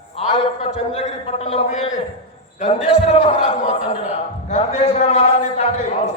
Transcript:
ఆ యొక్క చంద్రగిరి పట్టణం గంధేశ్వర మహారాజు మా తండ్రిరా. గంధేశ్వర మహారాజు తండ్రి.